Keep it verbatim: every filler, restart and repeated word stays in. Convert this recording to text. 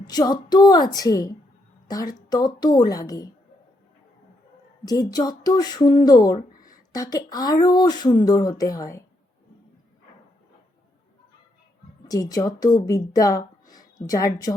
যত আছে তার তত লাগে। যে যত সুন্দর তাকে আরও সুন্দর হতে হয়। যে যত বিদ্যা, যার।